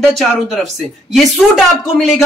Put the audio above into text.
चारों तरफ से। ये सूट आपको मिलेगा।